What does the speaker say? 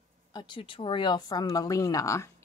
A tutorial from Melina.